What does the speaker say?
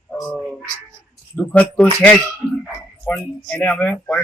દુઃખદ તો છે જ, પણ એને અમે.